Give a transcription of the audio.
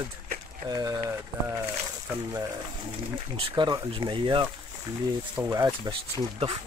نشكر الجمعية اللي تطوعات باش تنظف.